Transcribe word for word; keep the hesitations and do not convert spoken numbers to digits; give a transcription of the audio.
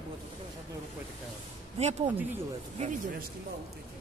Вот, вот с одной рукой такая вот. Да я помню. А ты видела эту камеру? Я видела. Я же снимал вот эти.